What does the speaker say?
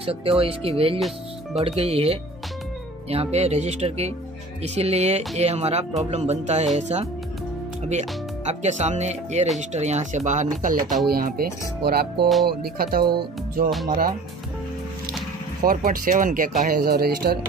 सकते हो इसकी वैल्यू बढ़ गई है यहाँ पे रजिस्टर की, इसीलिए ये हमारा प्रॉब्लम बनता है ऐसा। अभी आपके सामने ये रजिस्टर यहाँ से बाहर निकाल लेता हूँ यहाँ पे, और आपको दिखाता हूँ जो हमारा 4.7 के का है जो रजिस्टर।